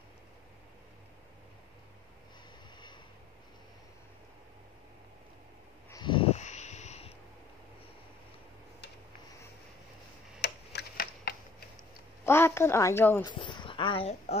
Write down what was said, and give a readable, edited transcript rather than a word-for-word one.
What happened? I don't.